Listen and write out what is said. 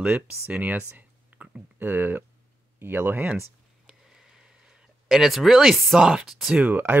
Lips, and he has yellow hands. And it's really soft too. I